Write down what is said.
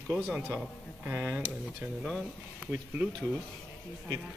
Goes on top, and let me turn it on. With Bluetooth, it